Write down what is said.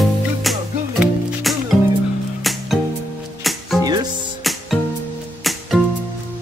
Good girl, good little nigga. Good little nigga. See this?